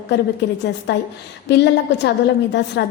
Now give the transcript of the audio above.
ఉక్కిరిబిక్కిరి చేస్తాయి. పిల్లలకు చదువుల మీద శ్రద్ధ.